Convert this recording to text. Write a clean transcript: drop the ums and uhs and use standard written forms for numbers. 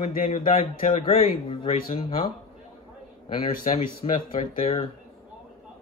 When Daniel died, Taylor Gray was racing, huh? And there's Sammy Smith right there.